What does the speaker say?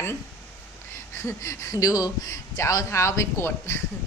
ดูจะเอาเท้าไปกด